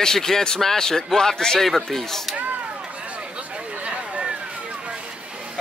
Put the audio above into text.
Guess you can't smash it. We'll have to save a piece.